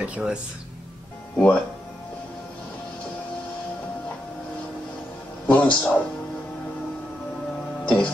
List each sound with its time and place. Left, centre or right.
0.0 s speech: centre
1.3 s speech: centre
5.5 s a man's voice: centre
7.8 s music: centre